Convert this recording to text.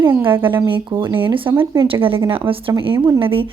గల మీకు నేను సమర్పించగలిగిన వస్త్రం ఏమున్నది?